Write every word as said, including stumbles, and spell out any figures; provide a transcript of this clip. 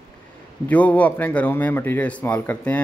जो वो अपने घरों में मटीरियल इस्तेमाल करते हैं।